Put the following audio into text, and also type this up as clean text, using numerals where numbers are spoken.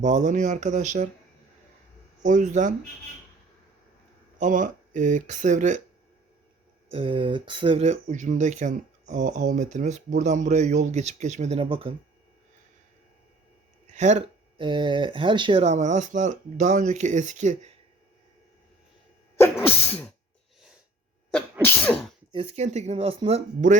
Bağlanıyor arkadaşlar. O yüzden ama kısa evre ucundayken avometremiz buradan buraya yol geçip geçmediğine bakın. Her şeye rağmen aslında daha önceki eski entegremiz aslında buraya.